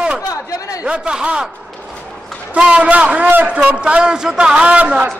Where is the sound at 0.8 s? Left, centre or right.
Centre.